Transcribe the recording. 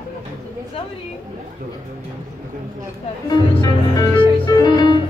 Замри. Так, еще, еще, еще.